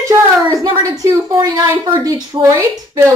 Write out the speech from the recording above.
Signatures, number to 249 for Detroit, Phil.